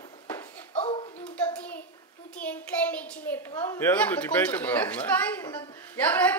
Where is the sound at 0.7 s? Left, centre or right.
Left.